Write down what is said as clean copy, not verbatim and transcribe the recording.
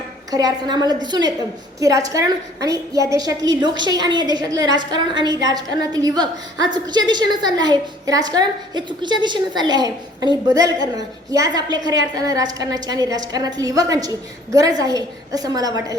खऱ्या अर्थानं आम्हाला दिसून येतं की राजकारण आणि या देशातली लोकशाही आणि या देशातलं राजकारण आणि राजकारणातील युवक हा चुकीच्या दिशेनं चालला आहे. राजकारण हे चुकीच्या दिशेनं चालले आहे आणि बदल करणं ही आज आपल्या खऱ्या अर्थानं राजकारणाची आणि राजकारणातील युवकांची गरज आहे असं मला वाटायला.